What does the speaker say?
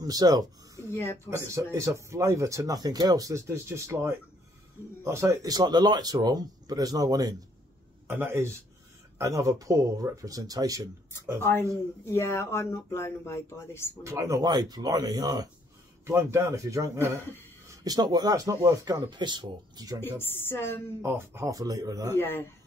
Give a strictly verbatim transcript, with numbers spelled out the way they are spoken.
Themselves. Yeah, possibly. And it's a, it's a flavour to nothing else. There's, there's just like, I say, it's like the lights are on, but there's no one in. And that is another poor representation of... I'm, yeah, I'm not blown away by this one. Blown away, blimey, yeah. Blown down if you drank that. It's not worth, that's not worth going to piss for, to drink it's, um, half, half a litre of that. Yeah.